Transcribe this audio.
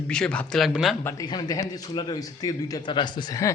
বিষয় ভাবতে লাগবে না। বাট এখানে দেখেন যে সোলারের ওই থেকে দুইটা তার আসতেছে, হ্যাঁ।